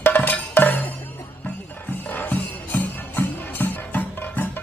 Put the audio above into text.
(no speech)